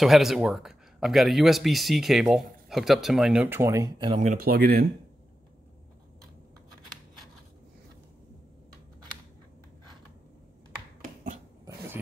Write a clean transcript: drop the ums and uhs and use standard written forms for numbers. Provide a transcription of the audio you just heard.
So how does it work? I've got a USB-C cable hooked up to my Note 20, and I'm going to plug it in.